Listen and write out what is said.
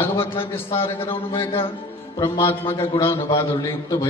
भागवतलाई विस्तार गराउनुभएका परमात्माका गुणानुवादहरूले युक्त।